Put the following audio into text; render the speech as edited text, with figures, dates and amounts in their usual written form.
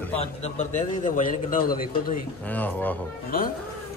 5 نمبر تے ایہدا وزن کنا ہوؤ گا ویکھو تسیں۔ آہو آہو۔ ہنا۔